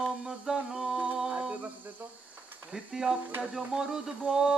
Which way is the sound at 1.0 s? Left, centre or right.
Centre.